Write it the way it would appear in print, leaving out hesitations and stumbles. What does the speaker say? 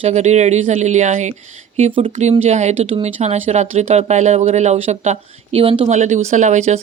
घरी रेडी झालेली आहे. ही फूट क्रीम जी आहे तो तुम्ही छान अशी रात्री तळपायला वगैरे लावू शकता. इवन तुम्हाला दिवसा लावायची असेल.